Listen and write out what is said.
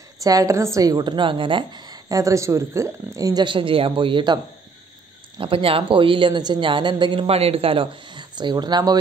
ചേട്ടനും ശ്രീകുട്ടനും അങ്ങനെ തൃശ്ശൂർക്ക് ഇഞ്ചക്ഷൻ ചെയ്യാൻ പോയി കേട്ടോ. അപ്പം ഞാൻ പോയില്ലെന്ന് വെച്ചാൽ ഞാൻ എന്തെങ്കിലും പണിയെടുക്കാമല്ലോ. ശ്രീകുട്ടനാകുമ്പോൾ.